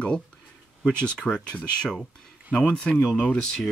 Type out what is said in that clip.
Which is correct to the show. Now, one thing you'll notice here.